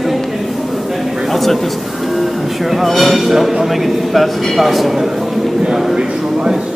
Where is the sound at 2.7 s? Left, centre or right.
Centre.